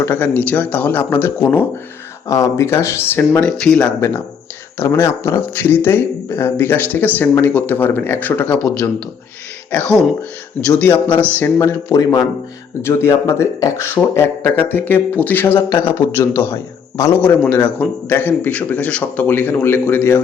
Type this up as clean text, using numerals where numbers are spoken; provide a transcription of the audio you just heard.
টাকার নিচে হয়, তাহলে আপনাদের কোনো বিকাশ সেন্ড মানি ফি লাগবে না। তার মানে আপনারা ফ্রিতেই বিকাশ থেকে সেন্ড মানি করতে পারবেন 100 টাকা পর্যন্ত। এখন যদি আপনারা সেন্ড মানির পরিমাণ যদি আপনাদের 101 টাকা থেকে 25,000 টাকা পর্যন্ত হয়, ভালো করে মনে রাখুন, দেখেন বিকাশের শর্তাবলী এখানে উল্লেখ করে দেওয়া।